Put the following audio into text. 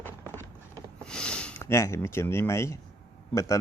เนี่ยเห็นมันเขียนนี้ไหมแบตเตอ